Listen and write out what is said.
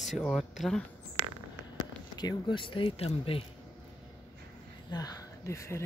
Outra que eu gostei também. Da diferença.